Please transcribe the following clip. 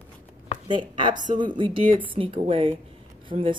They absolutely did sneak away from this.